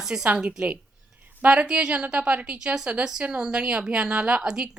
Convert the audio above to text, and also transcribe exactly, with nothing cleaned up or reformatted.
असे सांगितले. भारतीय जनता पार्टीच्या सदस्य नोंदणी अभियानाला अधिक.